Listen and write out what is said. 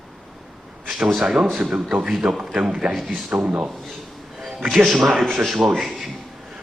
Wstrząsający był to widok w tę gwiaździstą noc. Gdzież mary przeszłości?